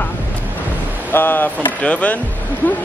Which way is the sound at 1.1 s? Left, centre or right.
Left.